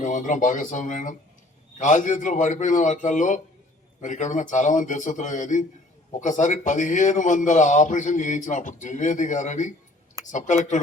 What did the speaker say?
మేమందరం భాగస్వాములైనాం. కాలు చేతిలో పడిపోయిన వాటిల్లో మరి ఇక్కడ ఉన్న చాలా మంది తెలుసుతున్నారు. కానీ ఒకసారి 1500 ఆపరేషన్ చేయించినప్పుడు ద్వివేది గారని సబ్ కలెక్టర్.